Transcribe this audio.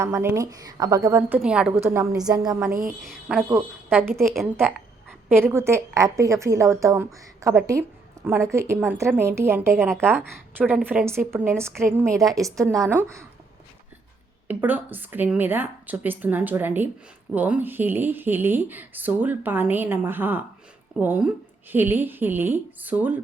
మనీని ఆ భగవంతుని అడుగుతున్నాం. నిజంగా మనీ మనకు తగ్గితే ఎంత పెరిగితే హ్యాపీగా ఫీల్ అవుతాం. కాబట్టి మనకు ఈ మంత్రం ఏంటి అంటే గనక చూడండి ఫ్రెండ్స్, ఇప్పుడు నేను స్క్రీన్ మీద ఇస్తున్నాను. ఇప్పుడు స్క్రీన్ మీద చూపిస్తున్నాను చూడండి. ఓం హిలి హిలి సూల్ పానే నమః. ఓం హిలి హిలి సూల్.